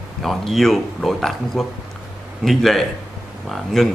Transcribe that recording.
Có nhiều đối tác Trung Quốc nghỉ lễ và ngừng.